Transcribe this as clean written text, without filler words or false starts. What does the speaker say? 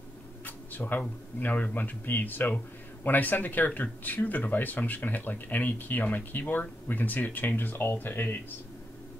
So how now we have a bunch of B's. So when I send a character to the device, so I'm just going to hit like any key on my keyboard, we can see it changes all to A's.